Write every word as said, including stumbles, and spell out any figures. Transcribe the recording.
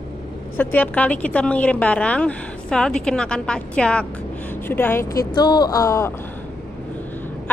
Setiap kali kita mengirim barang selalu dikenakan pajak. Sudah gitu uh,